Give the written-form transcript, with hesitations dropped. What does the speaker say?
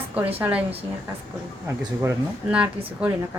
করি, সেলাই মেশিনের কাজ করি। আর কিছু করেন না? না, আর কিছু করি না।